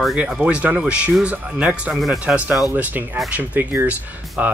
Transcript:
Target. I've always done it with shoes. Next, I'm gonna test out listing action figures,